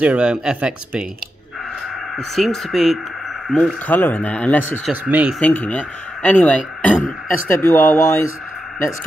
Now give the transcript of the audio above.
0 FXB. There seems to be more colour in there, unless it's just me thinking it. Anyway, SWR wise, let's